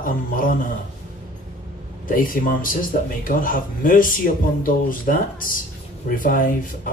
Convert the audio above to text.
Amrana. The eighth Imam says that may God have mercy upon those that revive